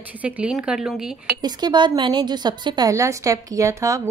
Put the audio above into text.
अच्छे से क्लीन कर लूँगी। इसके बाद मैंने जो सबसे पहला स्टेप किया था वो